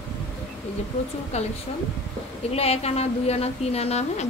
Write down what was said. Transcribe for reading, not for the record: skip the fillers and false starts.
এই যে প্রচুর কালেকশন, এগুলো 1 আনা, 2 আনা, 3 আনা, হ্যাঁ।